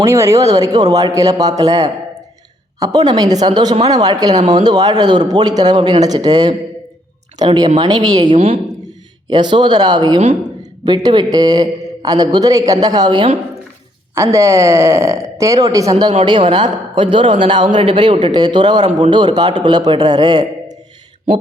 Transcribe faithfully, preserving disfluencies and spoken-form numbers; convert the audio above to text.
முனிவரையோ அது வரைக்கும் ஒரு வாழ்க்கையில் பார்க்கல. அப்போது நம்ம இந்த சந்தோஷமான வாழ்க்கையில் நம்ம வந்து வாழ்கிறது ஒரு போலித்தனம் அப்படின்னு நினச்சிட்டு தன்னுடைய மனைவியையும் யசோதராவையும் விட்டுவிட்டு அந்த குதிரை கந்தகாவையும் அந்த தேரோட்டி சந்தகனோடையும் வரார். கொஞ்ச தூரம் வந்தோன்னா அவங்க ரெண்டு பேரையும் விட்டுட்டு துறவரம் பூண்டு ஒரு காட்டுக்குள்ளே போய்டுறாரு.